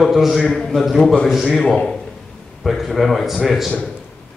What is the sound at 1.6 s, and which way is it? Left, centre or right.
Speech, centre.